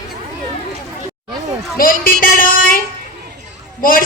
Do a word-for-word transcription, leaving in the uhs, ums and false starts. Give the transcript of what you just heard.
Nandita Roy.